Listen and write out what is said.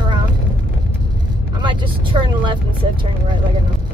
Around. I might just turn left instead of turning right like I know.